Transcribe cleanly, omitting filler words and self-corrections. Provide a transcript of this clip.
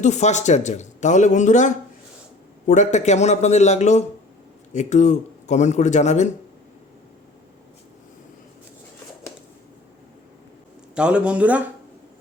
কিন্তু fast charger. তাহলে বন্ধুরা, প্রোডাক্টটা কেমন আপনাদের লাগলো একটু কমেন্ট করে জানাবেন। তাহলে বন্ধুরা,